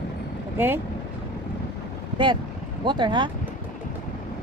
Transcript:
Okay? There. Water, ha?